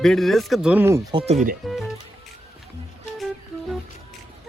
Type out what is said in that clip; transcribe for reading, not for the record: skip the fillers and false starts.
বেডি রেসকে ধরমু শক্ত করে।